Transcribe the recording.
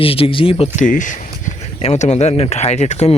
Degree 32 এর মধ্যে height rate কমে।